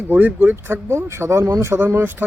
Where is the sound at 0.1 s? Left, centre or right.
Right.